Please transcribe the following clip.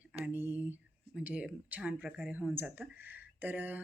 आणि म्हणजे छान प्रकारे होऊन जातं. तर.